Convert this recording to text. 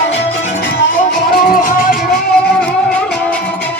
આવો મારું.